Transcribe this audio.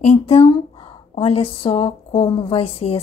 Então, olha só como vai ser.